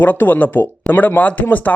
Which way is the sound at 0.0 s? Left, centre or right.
Left.